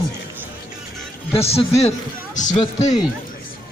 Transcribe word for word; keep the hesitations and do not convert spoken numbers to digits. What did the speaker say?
Де сидить святий.